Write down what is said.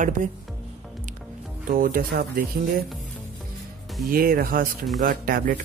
पे। तो जैसा आप देखेंगे ये रहा screen guard tablet.